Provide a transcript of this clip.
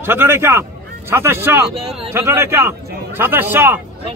17 টাকা, 2700, 17 টাকা, 2700।